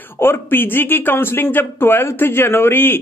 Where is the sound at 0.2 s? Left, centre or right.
Left.